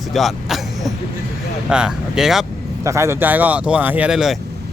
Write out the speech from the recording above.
สุดยอด โอเคครับ ถ้าใครสนใจก็โทรหาเฮียได้เลย